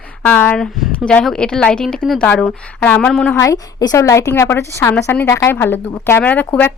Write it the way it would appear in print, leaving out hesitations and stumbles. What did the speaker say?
আর যাই হোক, এটা লাইটিংটা কিন্তু দারুণ। আর আমার মনে হয় এসব লাইটিং ব্যাপার হচ্ছে সামনাসামনি দেখাই ভালো, ক্যামেরাতে খুব একটা।